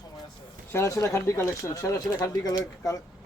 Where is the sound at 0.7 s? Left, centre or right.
Left.